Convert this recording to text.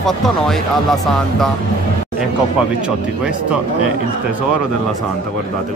Fatto noi alla Santa. Ecco qua picciotti, questo è il tesoro della Santa, guardate.